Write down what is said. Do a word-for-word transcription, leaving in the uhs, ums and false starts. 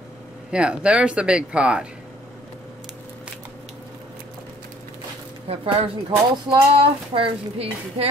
Yeah, there's the big pot. Got frozen coleslaw, frozen peas and carrots.